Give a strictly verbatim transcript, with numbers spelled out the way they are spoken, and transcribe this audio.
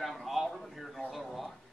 I'm an alderman here in North Little Rock.